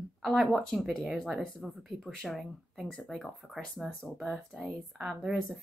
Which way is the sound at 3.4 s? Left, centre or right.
Centre.